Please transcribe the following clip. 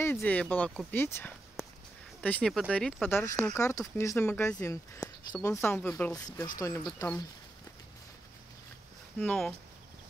Идея была купить, точнее подарить подарочную карту в книжный магазин, чтобы он сам выбрал себе что-нибудь там. Но.